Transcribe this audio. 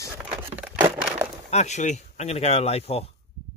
Actually, I'm going to go a LiPo.